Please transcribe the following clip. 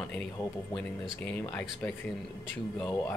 Any hope of winning this game. I expect him to go.